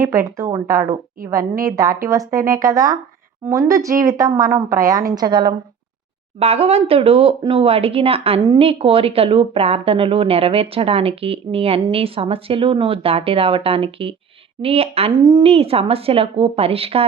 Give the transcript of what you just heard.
పెడుతూ ఉంటాడు. ఇవన్నీ దాటి వస్తేనే కదా ముందు జీవితం మనం ప్రయాణించగలం. భగవంతుడు నువ్వు అడిగిన అన్ని కోరికలు, ప్రార్థనలు నెరవేర్చడానికి, నీ అన్ని సమస్యలు నువ్వు దాటి రావటానికి, నీ అన్ని సమస్యలకు పరిష్కారం.